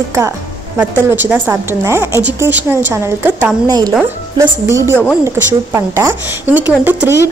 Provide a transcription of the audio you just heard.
வத்தல் வச்சு தான் சாப்பிட்ருந்தேன். எஜுகேஷ்னல் சேனலுக்கு தம்ப்நெயிலும் ப்ளஸ் வீடியோவும் இன்றைக்கி ஷூட் பண்ணிட்டேன். இன்றைக்கி வந்துட்டு 3